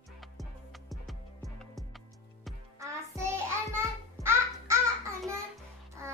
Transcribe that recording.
आ से अनार, आ आ अनार।